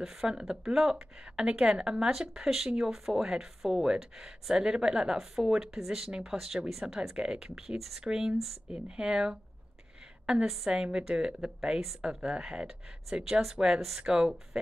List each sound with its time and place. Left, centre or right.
0.0 s speech: centre
12.6 s speech: centre